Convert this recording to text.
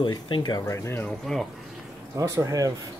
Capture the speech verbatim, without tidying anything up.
Really think of right now. Oh, I also have